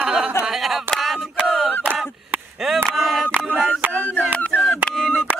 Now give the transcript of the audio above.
माया पानको पात, ए माया तिमीलाई सम्झन्छु दिनको।